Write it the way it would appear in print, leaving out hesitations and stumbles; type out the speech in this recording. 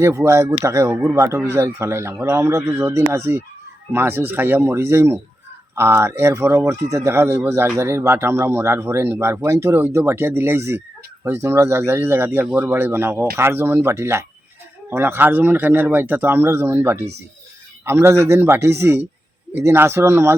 ফুয়া এগু তাকে হগুর বাটো বিচারি ফেলাইলাম। হলো আমরা তো যদিন আছি মাছ উছ খাইয়া মরি যাইমু, আর এর পরবর্তীতে দেখা যাইব যার যারের বাট আমরা মরার পরে নিবার। ফুয়াইন তোরে ওইদ বাটিয়া দিলাইছি, হয়তো তোমরা যার যারের জায়গা দিয়া গড় বাড়ি বানাও, খার জমিন বাটিলাই। আমরা খার জমিন খেনের বাড়িটা তো আমরা জমিন বাটিছি। আমরা যেদিন বাটিছি এদিন আসর নমাজ।